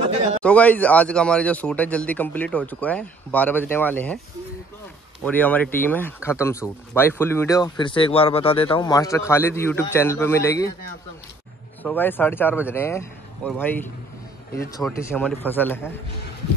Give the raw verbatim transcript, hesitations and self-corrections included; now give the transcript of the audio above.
तो गाइज आज का हमारा जो सूट है जल्दी कंप्लीट हो चुका है, बारह बजने वाले हैं और ये हमारी टीम है, ख़त्म सूट। भाई फुल वीडियो फिर से एक बार बता देता हूँ, master Khalid YouTube channel पे मिलेगी। सो गाइस साढ़े चार बज रहे हैं और भाई ये जो छोटी सी हमारी फसल है।